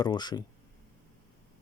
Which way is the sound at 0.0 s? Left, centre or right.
Centre.